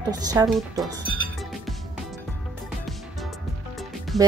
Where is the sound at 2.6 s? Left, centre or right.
Centre.